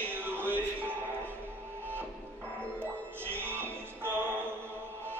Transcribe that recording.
Away. She's gone.